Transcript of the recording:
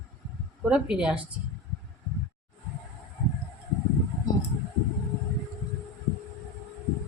করে ফিরে আসছি।